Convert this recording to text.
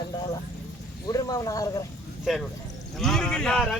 விடுமா, நான் இருக்கிறேன். சரி விடு.